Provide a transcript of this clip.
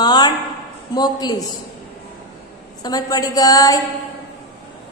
મોકલીશ. સમજ પડી ગઈ?